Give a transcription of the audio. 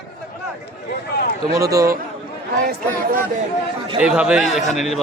তো মূলত এইভাবেই এখানে নির্বাচন।